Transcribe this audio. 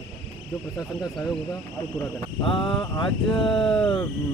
जो प्रशासन का सहयोग होगा वो पूरा करें। आज।